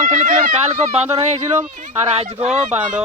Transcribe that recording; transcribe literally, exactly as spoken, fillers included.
খেলেছিলাম, কালকে বাঁদর হয়েছিলাম আর আজকেও বাঁদর।